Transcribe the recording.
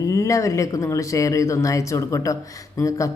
എല്ലാവരിലേക്കും നിങ്ങൾ ഷെയർ ചെയ്തൊന്ന് അയച്ചു കൊടുക്കും കേട്ടോ. നിങ്ങൾക്ക്.